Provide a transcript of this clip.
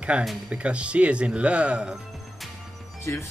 Kind because she is in love.